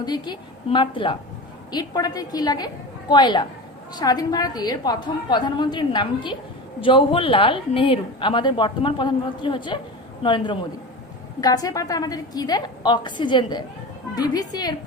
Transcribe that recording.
নদী কি? মাতলা। ইট পোড়াতে কি লাগে? কয়লা। স্বাধীন ভারতের প্রথম প্রধানমন্ত্রীর নাম কি? জওহরলাল নেহেরু। আমাদের বর্তমান প্রধানমন্ত্রী হচ্ছে নরেন্দ্র মোদী। গাছের পাতা আমাদের কি দেয়? অক্সিজেন দেয়। ডিভিসি এর